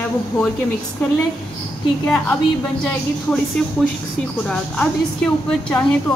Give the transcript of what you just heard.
वो घोल के मिक्स कर लें, ठीक है। अब ये बन जाएगी थोड़ी सी खुश्क सी खुराक। अब इसके ऊपर चाहें तो।